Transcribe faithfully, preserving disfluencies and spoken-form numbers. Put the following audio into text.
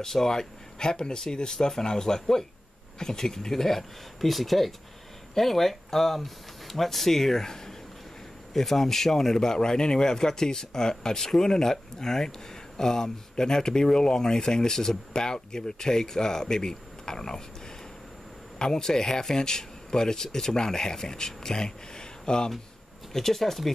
So I happened to see this stuff and I was like, wait, I can take and do that. Piece of cake. Anyway, um, let's see here if I'm showing it about right. Anyway, I've got these, uh, a screw and a nut, all right. Um, doesn't have to be real long or anything. This is about, give or take, uh, maybe, I don't know. I won't say a half inch, but it's, it's around a half inch, okay? Um, it just has to be